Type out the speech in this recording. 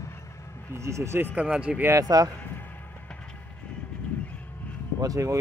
Widzicie wszystko na GPS-ach. Może